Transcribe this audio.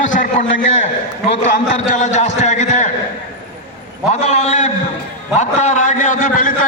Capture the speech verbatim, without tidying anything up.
ಸೇರ್ಕೊಂಡಂಗೆ ಇವತ್ತು ಅಂತರ್ಜಲ ಜಾಸ್ತಿ ಆಗಿದೆ. ಮೊದಲಲ್ಲಿ ಭತ್ತ, ರಾಗಿ ಅದು ಬೆಳೀತಾ.